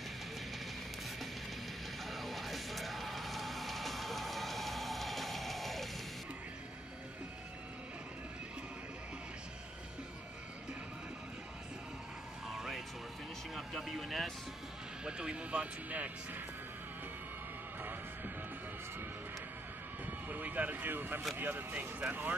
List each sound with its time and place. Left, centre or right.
2.0 s music: centre
12.4 s music: centre
13.6 s speech: centre
15.0 s speech: centre
20.1 s a sound: right
21.4 s speech: right